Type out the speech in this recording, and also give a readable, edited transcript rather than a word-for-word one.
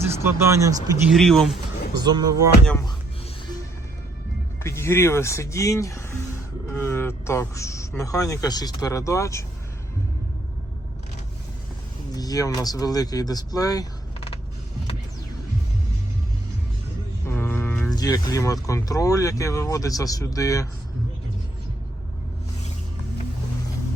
Зі складанням, з підігрівом, з омиванням. Підігріви сидінь. Так, механіка, 6 передач. Є у нас великий дисплей. Є клімат-контроль, який виводиться сюди.